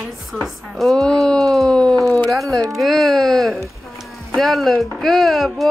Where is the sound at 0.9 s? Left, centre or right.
Centre.